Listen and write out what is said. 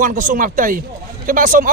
ន្ធក្រសួងមហាផ្ទៃ។ ខ្ញុំបាទសូម